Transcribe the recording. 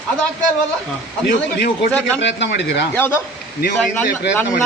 ಅದು ಆಗ್ತಾ ಇಲ್ವಲ್ಲ? ಅದು ನೀವು ಕೊಡ್ಲಿಕ್ಕೆ ಪ್ರಯತ್ನ ಮಾಡಿದ್ದೀರಾ? ಯಾವುದು? ನೀವು ಹಿಂದೆ ಪ್ರಯತ್ನ.